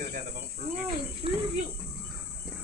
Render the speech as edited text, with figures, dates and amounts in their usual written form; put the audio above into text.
அந்த பக்கம் full view.